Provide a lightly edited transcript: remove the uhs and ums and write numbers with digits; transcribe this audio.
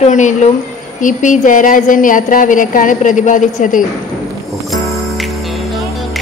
കാർട്ടൂണിലും EP. Jayarajan യാത്രാവിലക്കാണ് പ്രതിപാദിച്ചത്.